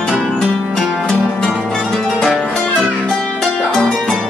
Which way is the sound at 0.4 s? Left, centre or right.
Centre.